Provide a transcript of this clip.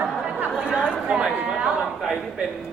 แฟนคลับเราเยอะอยู่ เขาหมายถึงว่ากำลังใจที่เป็น